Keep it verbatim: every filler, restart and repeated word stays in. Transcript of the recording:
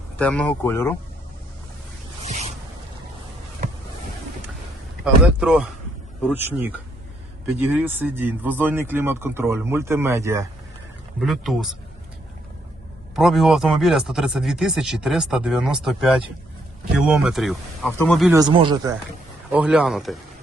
Темного кольору. Електроручник, підігрів сидінь, двозонний клімат-контроль, мультимедіа, Bluetooth. Пробіг у автомобіля сто тридцять дві тисячі триста дев'яносто п'ять кілометрів. Автомобіль ви зможете оглянути.